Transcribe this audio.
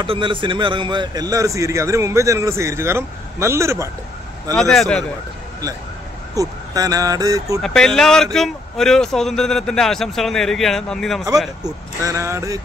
എന്തായാലും സിനിമ ഇറങ്ങുമ്പോൾ എല്ലാവരും സ്വീകരിക്കുക. അതിനു മുമ്പേ ജനങ്ങൾ സ്വീകരിച്ചു. കാരണം നല്ലൊരു പാട്ട്, നല്ല പാട്ട് അല്ലേ? കുട്ടനാട്. അപ്പൊ എല്ലാവർക്കും ഒരു സ്വാതന്ത്ര്യ ദിനത്തിന്റെ ആശംസകൾ നേരുകയാണ്. നന്ദി, നമസ്കാരം. കുട്ടനാട്.